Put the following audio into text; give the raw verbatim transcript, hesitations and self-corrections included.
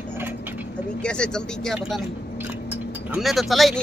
अभी कैसे चलती क्या पता नहीं, हमने तो चला ही नहीं।